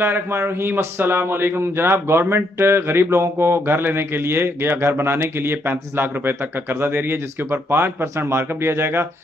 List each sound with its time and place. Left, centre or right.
0.0 s speech: right